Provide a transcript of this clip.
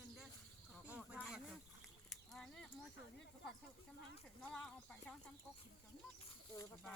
อันนี้มือถือนี่ขอถือฉันทั้งถือนะว่าเอาไปช่องซ้ำกกถึงจน เออ